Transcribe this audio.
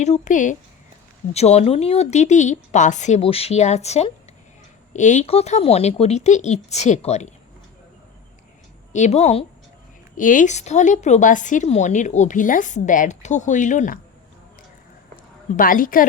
রূপে জননী ও দিদি পাশে বসিয়া আছেন, এই কথা মনে করিতে ইচ্ছে করে। এবং এই স্থলে প্রবাসীর মনের অভিলাষ ব্যর্থ হইল না। বালিকা।